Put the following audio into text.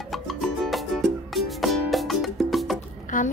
আমি।